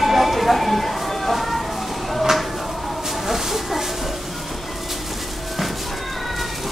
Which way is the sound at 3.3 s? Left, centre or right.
Centre.